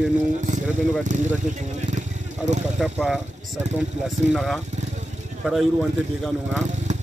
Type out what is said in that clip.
Benu, sere benu ga dingira ke tu, a do Katapa saton place naxa, bara yuru wante be ga no ŋa,